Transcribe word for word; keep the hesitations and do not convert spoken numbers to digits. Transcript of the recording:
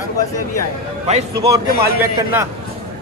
सुबह से भी आए। भाई सुबह उठ के माल पैक करना।